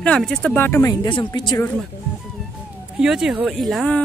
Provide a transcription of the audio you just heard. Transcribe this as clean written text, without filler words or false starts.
र हामी त्यस्तो बाटोमा हिँड्दैछौँ पिच रोडमा। यो चाहिँ हो इलाम।